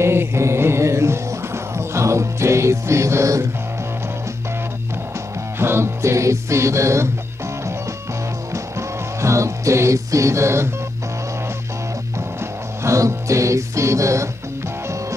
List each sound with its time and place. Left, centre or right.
0.0 s music: right
5.6 s music: right
8.7 s music: right
12.8 s music: right